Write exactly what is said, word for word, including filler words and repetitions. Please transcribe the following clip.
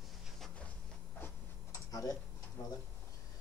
Had it, rather.